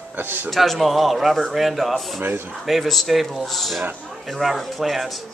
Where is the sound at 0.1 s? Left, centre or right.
Right.